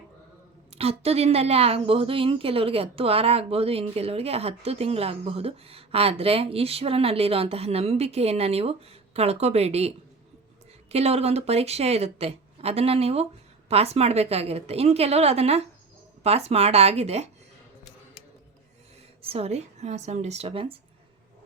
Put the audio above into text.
10 ದಿನದಲ್ಲೇ ಆಗಬಹುದು, ಇನ್ನು ಕೆಲವ್ರಿಗೆ 10 ವಾರ ಆಗಬಹುದು, ಇನ್ನು ಕೆಲವರಿಗೆ 10 ತಿಂಗಳಾಗಬಹುದು. ಆದರೆ ಈಶ್ವರನಲ್ಲಿರುವಂತಹ ನಂಬಿಕೆಯನ್ನು ನೀವು ಕಳ್ಕೊಬೇಡಿ. ಕೆಲವ್ರಿಗೊಂದು ಪರೀಕ್ಷೆ ಇರುತ್ತೆ, ಅದನ್ನು ನೀವು ಪಾಸ್ ಮಾಡಬೇಕಾಗಿರುತ್ತೆ. ಇನ್ನು ಕೆಲವರು ಅದನ್ನು ಪಾಸ್ ಮಾಡಾಗಿದೆ. Sorry, some disturbance.